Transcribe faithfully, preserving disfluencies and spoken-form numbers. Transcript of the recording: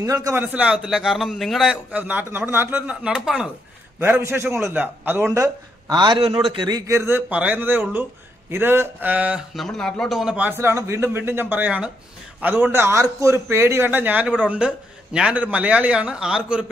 നിങ്ങൾക്ക് മനസ്സിലാകത്തില്ല, കാരണം നിങ്ങളുടെ നാട്ടിൽ, നമ്മുടെ നാട്ടിലൊരു നടപ്പാണത്, വേറെ വിശേഷങ്ങളില്ല. അതുകൊണ്ട് ആരും എന്നോട് കെറിയിക്കരുത്, പറയുന്നതേ ഉള്ളൂ. ഇത് നമ്മുടെ നാട്ടിലോട്ട് പോകുന്ന പാഴ്സലാണ്, വീണ്ടും വീണ്ടും ഞാൻ പറയാണ്. അതുകൊണ്ട് ആർക്കും ഒരു പേടി വേണ്ട, ഞാനിവിടെ ഉണ്ട്, ഞാനൊരു മലയാളിയാണ്, ആർക്കും ഒരു